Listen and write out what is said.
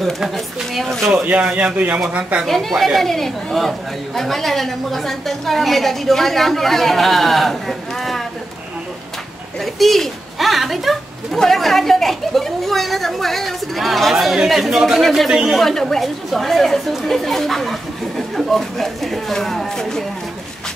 Istimewa. So yang tu yang mau santan tu kuat dia. Ni. Oh, I malas lah nak merah santan tu kan ramai tadi dua malam. Ha, tu. Tak reti. Ah, apa itu? Buat lah ada kan. Berkurang lah tak buat kan masa kena. Kena tak reti. Untuk buat tu susah lah. Sesuatu. Oh.